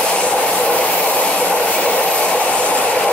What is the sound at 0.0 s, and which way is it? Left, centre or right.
Train, left.